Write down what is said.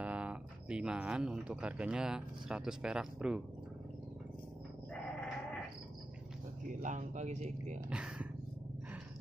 5an, untuk harganya 100 perak, bro. Lagi langka guys ya.